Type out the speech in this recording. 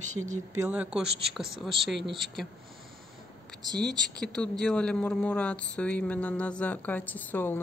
Сидит белая кошечка в ошейничке. Птички тут делали мурмурацию именно на закате солнца.